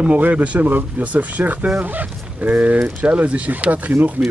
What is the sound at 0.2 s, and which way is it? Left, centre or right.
Speech, right.